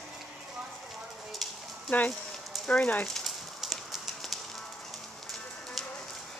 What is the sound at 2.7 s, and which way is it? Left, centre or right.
Speech, centre.